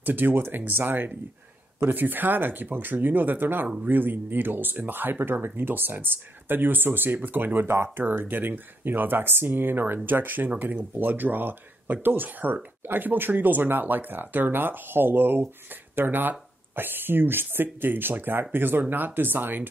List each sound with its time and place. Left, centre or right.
0.0 s speech: right
7.9 s speech: right